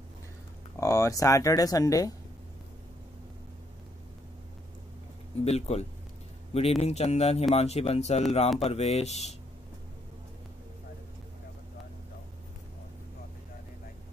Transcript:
और Saturday Sunday बिल्कुल। Good evening Chandan, Himanshi Bansal, Ram Parvesh.